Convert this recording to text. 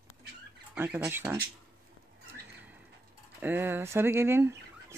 Arkadaşlar. Sarı Gelin.